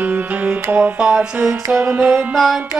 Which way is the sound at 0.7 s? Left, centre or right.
Right.